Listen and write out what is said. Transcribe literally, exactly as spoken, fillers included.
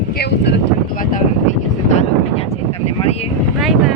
કેવું સરસ ઠંડુ વાતાવરણ થઈ ગયું છે. તો હાલો, અહીંયા જઈને તમને મળીએ. Bye bye.